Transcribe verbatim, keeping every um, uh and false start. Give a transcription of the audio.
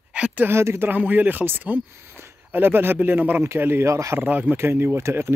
حتى هذيك دراهم وهي اللي خلصتهم، على بالها باللي أنا مرنك عليا، راح الراك، ما كاين ni وثائق.